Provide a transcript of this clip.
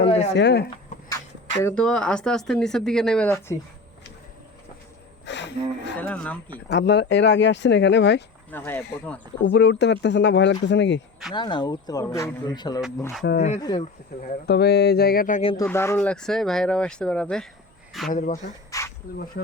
নামতেছি, হ্যাঁ, এটা তো আস্তে আস্তে নিচের দিকে নেমে যাচ্ছি। চ্যানেলের নাম কি? আপনার এর আগে আসছেন এখানে ভাই? না ভাই, প্রথম আছে। উপরে উঠতে পারতেছেন না, ভয় লাগতেছে নাকি? না না, উঠতে পারবো না, ইনশাল্লাহ উঠবো। হ্যাঁ, তবে এই জায়গাটা কিন্তু দারুণ লাগছে, ভাইরাও আসতে বেড়াতে। ভাইদের বাসা।